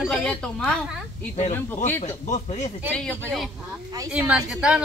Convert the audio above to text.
Nunca había tomado y tomé un poquito. ¿Vos pediste? Sí, yo pedí. Y más que estaba.